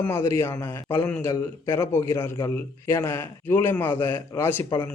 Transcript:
மாதிரியான பலன்கள் பெறப்போகிறார்கள் என ஜூலை மாத ராசி பலன்.